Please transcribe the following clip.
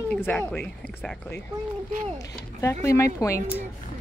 Exactly, exactly. Exactly my point.